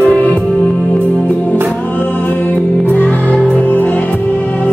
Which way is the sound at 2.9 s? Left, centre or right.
Left.